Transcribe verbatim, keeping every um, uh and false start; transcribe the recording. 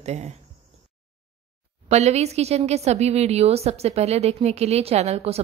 हैं। पल्लवीज़ किचन के सभी वीडियो सबसे पहले देखने के लिए चैनल को।